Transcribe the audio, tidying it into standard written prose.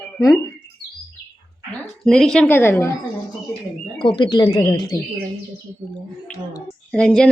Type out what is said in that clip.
हं? निरीक्षण काय चाललंय? कोपितल्यांचं घर ते. रंजन.